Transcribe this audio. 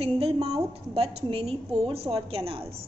Single mouth but many pores or canals.